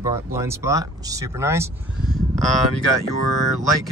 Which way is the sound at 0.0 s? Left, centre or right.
Centre.